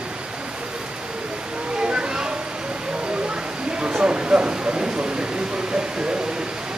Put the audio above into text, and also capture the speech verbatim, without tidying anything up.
Non sono.